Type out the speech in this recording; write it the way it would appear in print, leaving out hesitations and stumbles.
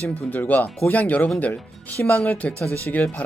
분들과 고향 여러분들 희망을 되찾으시길 바랍니다.